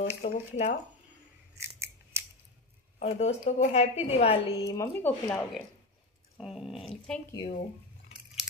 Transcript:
दोस्तों को खिलाओ और दोस्तों को हैप्पी दिवाली। मम्मी को खिलाओगे? Thank you.